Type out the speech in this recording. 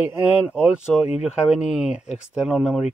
And also, if you have any external memory